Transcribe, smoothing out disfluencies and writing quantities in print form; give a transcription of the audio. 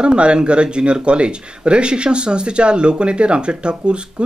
नारायण गरज junior college Rayat शिक्षण संस्थेच्या लोकनेते रामशेठ ठाकूर स्कूल.